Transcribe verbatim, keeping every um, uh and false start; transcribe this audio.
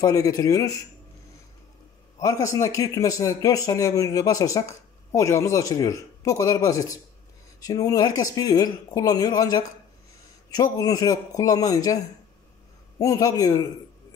Hale getiriyoruz. Arkasında kilit düğmesine dört saniye boyunca basarsak ocağımız açılıyor. Bu kadar basit. Şimdi bunu herkes biliyor, kullanıyor ancak çok uzun süre kullanmayınca unutabiliyor.